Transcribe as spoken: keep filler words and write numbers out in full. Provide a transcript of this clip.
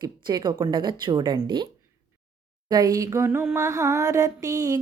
Skip చేయకోకుండా చూడండి. గైగొను మహారథి.